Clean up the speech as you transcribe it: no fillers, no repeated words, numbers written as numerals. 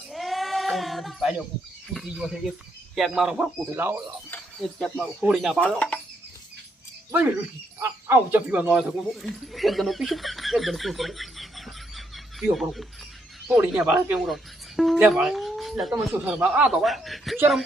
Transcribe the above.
નથી પાડ્યો, ઉતરી ગયો છે. એક પેક મારો ભરપૂર છે. લાવો લાવો, એક પેક મારો છોડી ના પાડો. ભાઈ, આવું ચા પીવાનું આવે છે. હું એક દનો પીશું, એક દનો શું કરું, પીવો કરું. છોડી ને ભાળે કેવું રહો લે ભાળે. એટલે તમે શું શરમ આવે? આ તો શરમ.